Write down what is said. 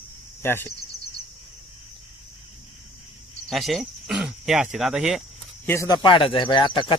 हे असे असे हे असतात. आता हे हे सुद्धा पाडायचं आहे बाई आता.